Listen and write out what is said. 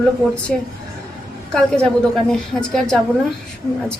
করছে। কালকে যাব দোকানে, আজকে আর যাব না। আজকে।